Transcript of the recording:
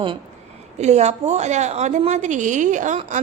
இல்லையா? அப்போது அது மாதிரி.